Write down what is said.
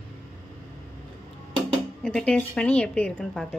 இதை டேஸ்ட் பண்ணி எப்படி இருக்குன்னு பார்க்கலாம்.